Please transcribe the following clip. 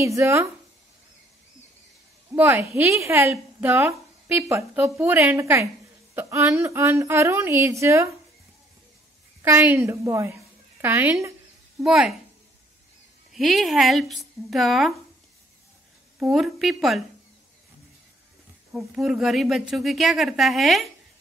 Is a boy, he help the people. तो poor and kind. तो Arun is kind boy, kind boy, he helps the poor people. वो poor गरीब बच्चों की क्या करता है?